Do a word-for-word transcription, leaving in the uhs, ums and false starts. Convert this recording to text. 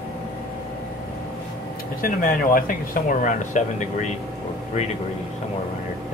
It's in the manual. I think it's somewhere around a seven degree or three degree, somewhere around here.